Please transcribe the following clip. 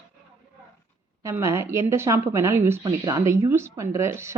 நம்ம எந்த ஷாம்பு வேணாலும் யூஸ் பண்ணிக்கலாம். அந்த யூஸ் பண்ணுற